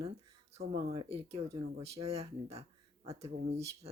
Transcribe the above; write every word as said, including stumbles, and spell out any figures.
소망을 일깨워주는 것이어야 한다. 마태복음 이십사.